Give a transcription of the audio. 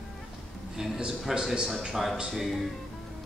And as a process, I try to